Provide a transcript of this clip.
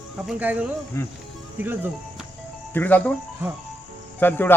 आपण काय करू, तिकडेच जाऊ. तिकडे चालतो? हा. चाल तेवढं.